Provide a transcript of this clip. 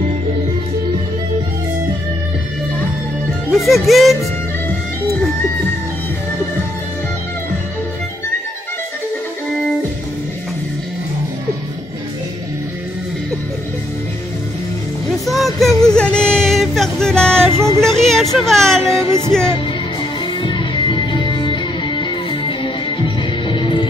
Monsieur Gutt. Je sens que vous allez faire de la jonglerie à cheval, monsieur.